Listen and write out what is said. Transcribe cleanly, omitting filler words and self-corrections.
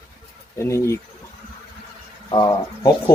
เดี๋ยวนี้อีก หกคู่